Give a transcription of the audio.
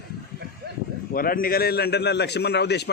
वराड निघाले लंडनला लक्ष्मणराव देशपांडे.